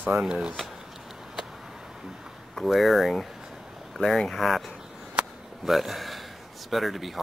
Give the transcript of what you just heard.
Sun is glaring, glaring hot, but it's better to be hot.